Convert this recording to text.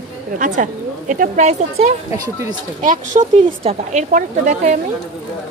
আচ্ছা, এটা প্রাইস হচ্ছে 130 টাকা। 130 টাকা। এরপরেরটা দেখাই আমি।